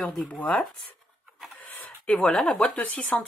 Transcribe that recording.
Des boîtes. Et voilà la boîte de 6 cm.